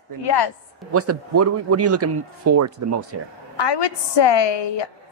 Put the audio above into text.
Yes. What are you looking forward to the most here? I would say